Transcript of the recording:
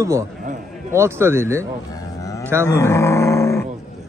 Bor. 6 ta deylik. Kam bo'lmaydi.